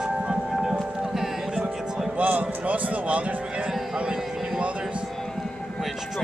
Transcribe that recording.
Front window. Okay. But it gets like Well, most of the welders we get are like union welders, which.